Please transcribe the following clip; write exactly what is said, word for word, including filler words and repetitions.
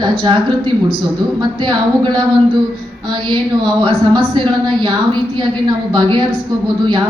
ಜಾಗೃತಿ ಮೂಡಿಸೋದು ಮತ್ತು ಅವುಗಳ ಒಂದು ಆ, ಏನು ಅವು- ಆ ಸಮಸ್ಯೆಗಳನ್ನು ಯಾವ ರೀತಿಯಾಗಿ ನಾವು ಬಗೆಹರಿಸ್ಕೋಬೋದು, ಯಾವ.